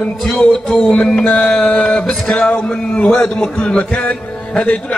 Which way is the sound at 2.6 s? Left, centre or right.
Centre.